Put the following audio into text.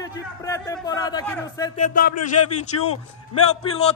De pré-temporada aqui no CTWG 21, meu piloto.